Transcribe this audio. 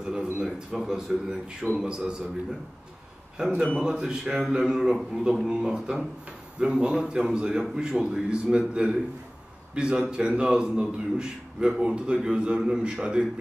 Tarafından ittifakla söylenen kişi olması hasebiyle hem de Malatya Şehirleri olarak burada bulunmaktan ve Malatya'mıza yapmış olduğu hizmetleri bizzat kendi ağzında duymuş ve orada da gözlerimle müşahede etmiş.